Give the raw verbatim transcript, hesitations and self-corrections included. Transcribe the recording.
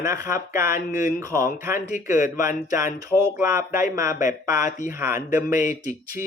นะครับ การเงินของท่านที่เกิดวันจันทร์โชคลาภได้มาแบบปาฏิหาริย์ The Magic.